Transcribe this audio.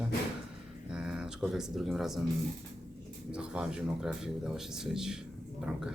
Aczkolwiek za drugim razem zachowałem zimną krew i udało się strzelić bramkę.